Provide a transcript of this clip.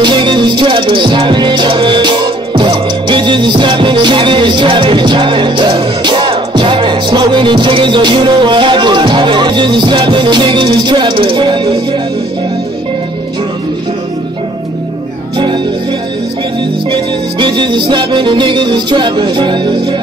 Niggas is trapping. Bitches is snapping and niggas is trapping. Smoking the chickens, so you know what happened. Bitches is snapping and niggas is trapping. Bitches is snapping and niggas is trapping.